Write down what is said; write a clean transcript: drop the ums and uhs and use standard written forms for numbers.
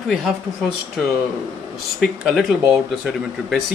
We have to first speak a little about the sedimentary basin.